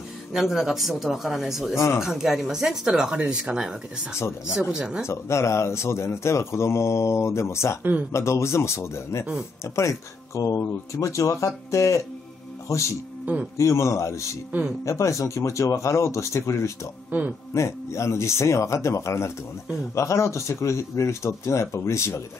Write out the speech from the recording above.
なんとなく私のことわからないそうです。関係ありませんって言ったら別れるしかないわけでさ。そうだよな。そういうことじゃない？そう。だから、そうだよね。例えば子供でもさ、まあ動物でもそうだよね。やっぱり、こう、気持ちを分かってほしいっていうものがあるし、やっぱりその気持ちを分かろうとしてくれる人、ね、実際には分かっても分からなくてもね、分かろうとしてくれる人っていうのはやっぱ嬉しいわけだ。